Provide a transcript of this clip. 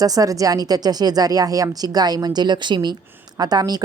सर्जा आणि त्याच्या शेजारी आहे आमची गाय म्हणजे लक्ष्मी. आता आम्ही.